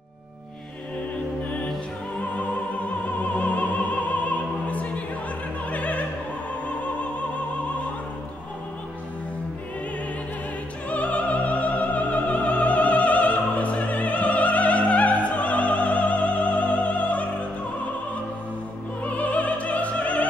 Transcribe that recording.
(no speech)